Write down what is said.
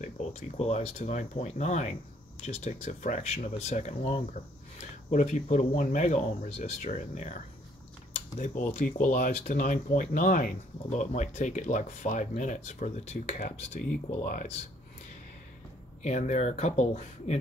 They both equalize to 9.9. Just takes a fraction of a second longer. What if you put a 1 megaohm resistor in there? They both equalize to 9.9, although it might take it like 5 minutes for the two caps to equalize. And there are a couple